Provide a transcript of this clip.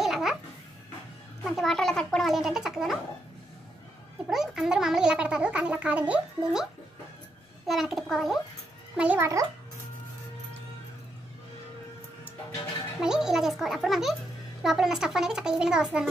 ఇలాగా మనకి వాటర్ ఇలా తట్టుకోవడం వల్ల ఏంటంటే చక్కగాను ఇప్పుడు అందరూ మామూలుగా ఇలా పెడతారు, కానీ ఇలా కాదండి. దీన్ని ఇలా వెనక్కి తిప్పుకోవాలి, మళ్ళీ వాటర్ మళ్ళీ ఇలా చేసుకోవాలి. అప్పుడు మనకి లోపల ఉన్న స్టఫ్ అనేది చక్కగా ఈవెన్గా వస్తుంది.